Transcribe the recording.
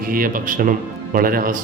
ഭക്ഷണം വളരെ.